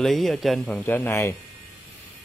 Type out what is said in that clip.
Lý ở trên phần trên này.